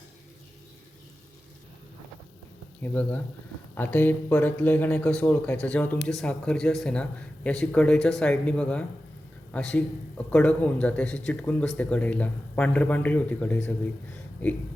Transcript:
हे बघा, आता हे परतलं का नाही कसं ओळखायचं, जेव्हा तुमची साखर जी असते ना, ही अशी कढईच्या साईडनी बघा अशी कडक होऊन जाते, अशी चिटकून बसते कढईला, पांढरी पांढरी होती कढई सगळी.